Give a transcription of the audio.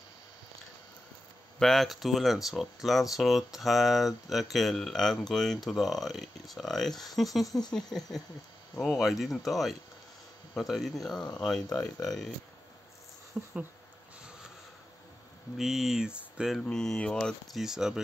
Back to Lancelot. Lancelot had a kill and going to die. Right? Oh, I didn't die. But I didn't. I died. Please tell me what this ability.